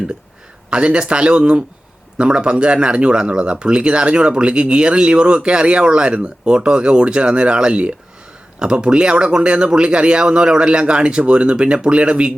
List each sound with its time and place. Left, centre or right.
0.7 s speech: right